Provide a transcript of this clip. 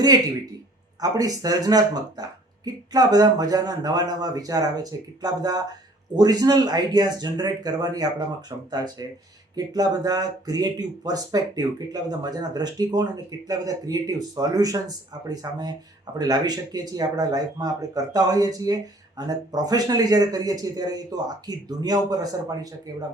Creativity, આપણી સર્જનાત્મકતા, કેટલા બધા મજાના નવા નવા વિચાર આવે છે, કેટલા બધા original ideas generate કરવાની આપણામાં ક્ષમતા છે, કેટલા બધા ક્રિએટિવ પર્સપેક્ટિવ, કેટલા બધા મજાના દ્રષ્ટિકોણ અને કેટલા બધા ક્રિએટિવ સોલ્યુશન્સ આપણી સામે આપણે લાવી શકીએ છીએ, આપણા લાઈફમાં આપણે કરતા હોઈએ છીએ અને પ્રોફેશનલી જ્યારે કરીએ છીએ ત્યારે એ તો આખી દુનિયા ઉપર અસર પાડી શકે એવડા.